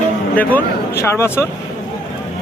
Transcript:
দেখুন ষাঁড় বাছুর।